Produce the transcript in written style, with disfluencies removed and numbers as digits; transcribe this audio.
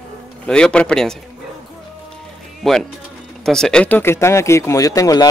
Lo digo por experiencia. Bueno, entonces estos que están aquí, como yo tengo